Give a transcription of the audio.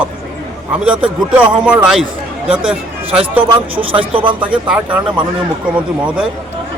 আমি যাতে গোটেই অসমৰ ৰাইজ যাতে স্বাস্থ্যৱান, সুস্বাস্থ্যৱান থাকে, তাৰ কাৰণে মাননীয় মুখ্যমন্ত্ৰী মহোদয়।